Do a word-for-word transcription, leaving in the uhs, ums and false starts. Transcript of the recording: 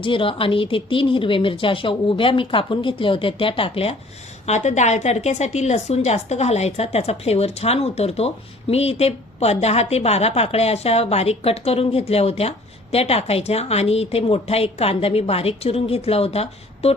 जिरं आणि इथे तीन हिरव्या मिरच्या अशा उभ्या मी कापून घेतल्या होत्या, त्या टाकल्या. आता डाळ तडक्यासाठी लसूण जास्त घालायचा, त्याचा फ्लेवर छान उतरतो. मी इथे प दहा ते बारा पाकळ्या अशा बारीक कट करून घेतल्या होत्या, त्या टाकायच्या. आणि इथे मोठा एक कांदा मी बारीक चिरून घेतला होता, तो.